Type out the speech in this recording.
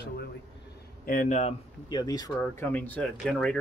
Absolutely. And yeah, these for our Cummins generator.